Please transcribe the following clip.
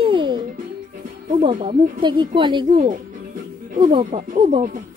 ও বাবা, মুখটা কি কলে গো? ও বাবা, ও বাবা।